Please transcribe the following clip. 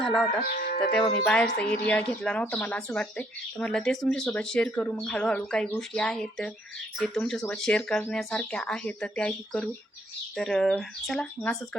झाला होता, तर तेव्हा मी बाहेरचा एरिया घेतला नव्हता मला असं वाटतंय. तर म्हटलं तेच तुमच्यासोबत शेअर करू. मग हळूहळू काही गोष्टी आहेत ते तुमच्यासोबत शेअर करण्यासारख्या आहेत, तर त्याही करू. तर चला मग असंच.